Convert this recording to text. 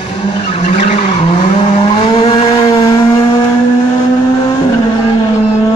(no speech)